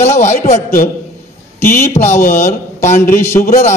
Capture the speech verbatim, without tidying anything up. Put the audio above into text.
वाईट वाटतं, ती फ्लावर पांढरी शुभ्र.